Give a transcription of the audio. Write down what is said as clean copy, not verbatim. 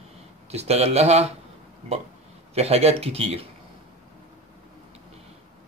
تستغلها في حاجات كتير.